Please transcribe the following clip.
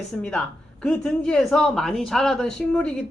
있습니다. 그 등지에서 많이 자라던 식물이기.